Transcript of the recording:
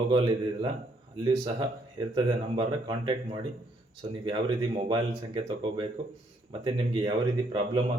ಲೋಗೋಲ್ಲಿ ಇದೆಯಲ್ಲ, ಅಲ್ಲಿಯೂ ಸಹ ಇರ್ತದೆ ನಂಬರ್, ಕಾಂಟ್ಯಾಕ್ಟ್ ಮಾಡಿ. ಸೊ ನೀವು ಯಾವ ರೀತಿ ಮೊಬೈಲ್ ಸಂಖ್ಯೆ ತೊಗೋಬೇಕು ಮತ್ತು ನಿಮಗೆ ಯಾವ ರೀತಿ ಪ್ರಾಬ್ಲಮ್.